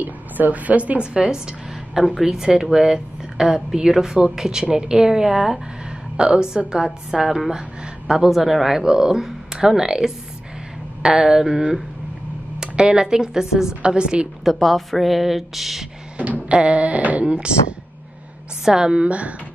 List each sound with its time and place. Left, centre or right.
0.0 s speech: right
2.0 s a woman's voice: centre
8.5 s a woman's voice: centre
14.4 s speech: centre
16.2 s a sound: right
18.6 s a woman's voice: centre
19.0 s a woman's voice: right